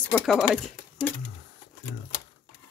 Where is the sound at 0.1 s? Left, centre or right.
Centre.